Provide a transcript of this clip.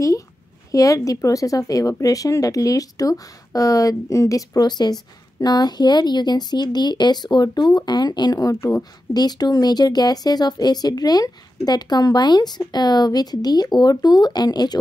See here the process of evaporation that leads to this process. Now here you can see the SO2 and NO2, these two major gases of acid rain that combines with the O2 and